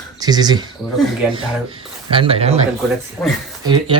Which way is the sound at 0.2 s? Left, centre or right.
Centre.